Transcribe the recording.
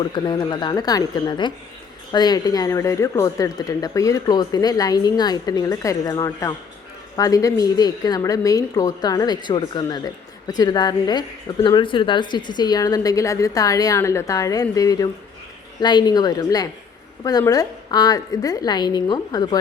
കൊടുക്കുന്നത് എന്നുള്ളതാണ് കാണിക്കുന്നത്. അപ്പോൾ അതിനായിട്ട് ഞാനിവിടെ ഒരു ക്ലോത്ത് എടുത്തിട്ടുണ്ട്. അപ്പോൾ ഈ ഒരു ക്ലോത്തിനെ ലൈനിങ് ആയിട്ട് നിങ്ങൾ കരുതണം കേട്ടോ. അപ്പോൾ അതിന്റെ മീതേക്ക് നമ്മുടെ മെയിൻ ക്ലോത്താണ് വെച്ച് കൊടുക്കുന്നത്. അപ്പോൾ ചുരിദാറിന്റെ, ഇപ്പോൾ നമ്മളൊരു ചുരിദാർ സ്റ്റിച്ച് ചെയ്യുകയാണെന്നുണ്ടെങ്കിൽ അതിന് താഴെയാണല്ലോ, താഴെ എന്ത് വരും, ലൈനിങ് വരും അല്ലേ. അപ്പോൾ നമ്മൾ ഇത് ലൈനിങ്ങും അതുപോലെ.